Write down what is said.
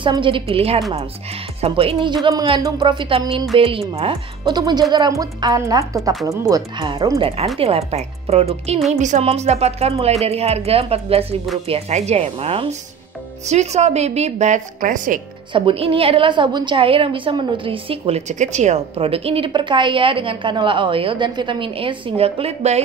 Menjadi pilihan Mams. Sampo ini juga mengandung provitamin B5 untuk menjaga rambut anak tetap lembut, harum, dan anti lepek. Produk ini bisa Mams dapatkan mulai dari harga Rp14.000 saja ya Mams. Sweet Sal Baby Bath Classic. Sabun ini adalah sabun cair yang bisa menutrisi kulit si kecil. Produk ini diperkaya dengan canola oil dan vitamin E sehingga kulit bayi